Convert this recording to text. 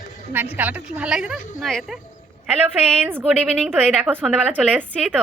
নাইটির কালারটা কি ভালো লাগছে না? না এতে। Hello friends, good evening. তো এই দেখো সন্ধ্যাবেলা চলে এসেছি। তো।